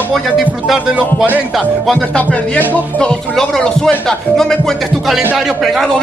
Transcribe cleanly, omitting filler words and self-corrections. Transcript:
Voy a disfrutar de los 40. Cuando está perdiendo, todo su logro lo suelta. No me cuentes tu calendario pegado.